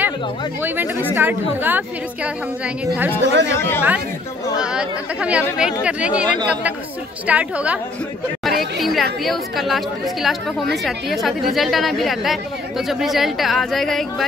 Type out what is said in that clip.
वो इवेंट अभी स्टार्ट होगा, फिर उसके बाद हम जाएंगे घर उसके पास। तब तक हम यहाँ पे वेट कर रहे हैं कि इवेंट कब तक स्टार्ट होगा। और एक टीम रहती है, उसकी लास्ट परफॉर्मेंस रहती है, साथ ही रिजल्ट आना भी रहता है। तो जब रिजल्ट आ जाएगा एक बार।